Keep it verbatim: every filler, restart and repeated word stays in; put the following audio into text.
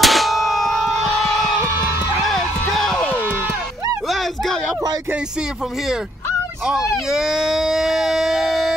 Let's go! Let's go! Y'all probably can't see it from here. Oh, oh yeah!